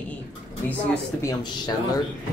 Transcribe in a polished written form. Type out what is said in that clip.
These used to be Schindler.